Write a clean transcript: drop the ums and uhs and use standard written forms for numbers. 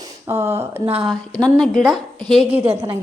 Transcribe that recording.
ನನ್ನ ಗಿಡ ಹೇಗಿದೆ ಅಂತ ನನಗೆ.